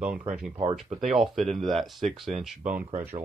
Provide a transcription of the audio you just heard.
Bone crunching parts, but they all fit into that 6-inch Bonecruncher